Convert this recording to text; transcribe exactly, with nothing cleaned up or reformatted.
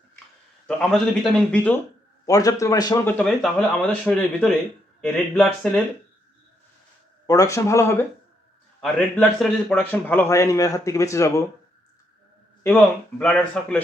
তো আমরা যদি vitamin B two পর্যাপ্ত পরিমাণে সেবন করতে পারি, তাহলে আমাদের শরীরের ভিতরে এই রেড ব্লাড সেলের প্রোডাকশন ভালো হবে। আর রেড ব্লাড সেলের যদি প্রোডাকশন ভালো হয়, অ্যানিমিয়ার হাত থেকে বেঁচে যাব এবং ব্লাডের সার্কুলেশন।